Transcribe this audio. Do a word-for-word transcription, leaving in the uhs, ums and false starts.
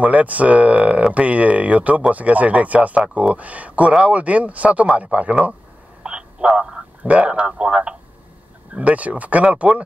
Filmuleț pe YouTube, o să găsești lecția asta cu, cu Raul din Satu Mare, parcă, nu? Da. Da. Când îl pune? Deci, când îl pun?